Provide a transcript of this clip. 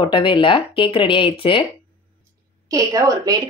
ஒட்டவே இல்லை. Cake ready ஆயிடுச்சு. கேக்கை ஒரு பிளேட்டுக்கு